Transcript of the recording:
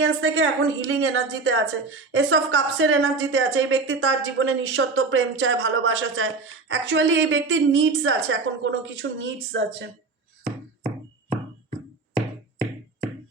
থেকে এখন হিলিং এনার্জিতে আছে, এস অফ কাপসের এনার্জিতে আছে। এই ব্যক্তি তার জীবনে নিঃশর্ত প্রেম চায়, ভালোবাসা চায়। অ্যাকচুয়ালি এই ব্যক্তির নিডস আছে, এখন কোনো কিছু নিডস আছে।